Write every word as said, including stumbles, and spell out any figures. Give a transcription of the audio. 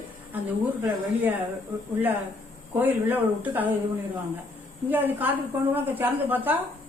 அந்த ஊருக்குள்ள வெளியே உள்ள கோயில் உள்ள விட்டு கதவை இது பண்ணிடுவாங்க. இங்கே அது காட்டுக்கு கொண்டு போய் திறந்து பார்த்தா.